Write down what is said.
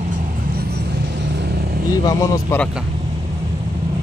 Y vámonos para acá.